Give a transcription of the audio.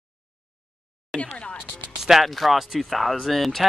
Statencross 2010.